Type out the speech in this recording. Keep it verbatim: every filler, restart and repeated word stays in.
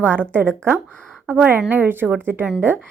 വറുത്തെടുക്കാം. അപ്പോൾ എണ്ണ ഒഴിച്ച് കൊടുത്തിട്ടുണ്ട്.